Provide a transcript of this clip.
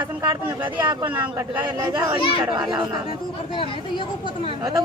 Ration card तो निकला दिया, आपका नाम कट गया, ले जाओ और कटवा लाओ नाम। तो।